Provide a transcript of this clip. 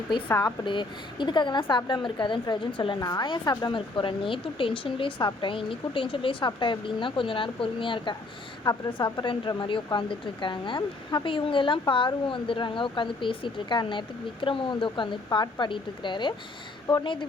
போய் சாப்பிடு, இதுக்காகலாம் சாப்பிடாம இருக்காதுன்னு பிரஜன் சொல்ல, நான் ஏன் சாப்பிடாம இருக்க போகிறேன், நேற்றும் டென்ஷன்லேயே சாப்பிட்டேன், இன்றைக்கும் டென்ஷன்லேயே சாப்பிட்டேன் அப்படின்னு தான் கொஞ்ச நேரம் பொறுமையாக இருக்கேன், அப்புறம் சாப்பிட்றேன்ற மாதிரி உட்காந்துட்டு இருக்காங்க. அப்போ இவங்க எல்லாம் பாருவும் வந்துடுறாங்க, உட்காந்து பேசிகிட்டு இருக்கேன். அந்நேரத்துக்கு விக்ரமும் வந்து உட்காந்து பாட்டு பாடிட்டு இருக்கிறாரு. உடனே.